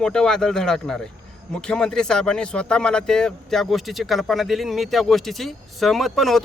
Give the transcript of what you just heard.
मोठं वादळ धडकणार आहे. मुख्यमंत्री साहेबांनी स्वतः मला त्या गोष्टीची कल्पना दिली आणि मी त्या गोष्टीची सहमत पण होतो.